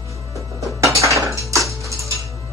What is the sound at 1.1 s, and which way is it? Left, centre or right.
Music, right.